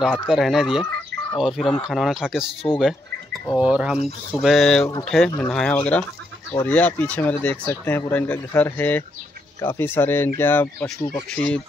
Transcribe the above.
रात का रहने दिया और फिर हम खाना वाना खा के सो गए। और हम सुबह उठे, मैं नहाया वगैरह। और ये आप पीछे मेरे देख सकते हैं पूरा इनका घर है, काफ़ी सारे इनके यहाँ पशु पक्षी।